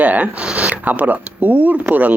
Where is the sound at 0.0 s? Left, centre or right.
Right.